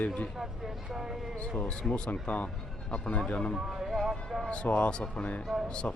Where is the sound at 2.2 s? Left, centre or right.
Left.